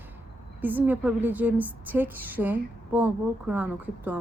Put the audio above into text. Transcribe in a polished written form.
Bizim yapabileceğimiz tek şey bol bol Kur'an okuyup dua.